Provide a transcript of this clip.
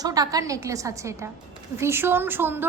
টাকার নেকলেস আছে এটা, ভীষণ সুন্দর।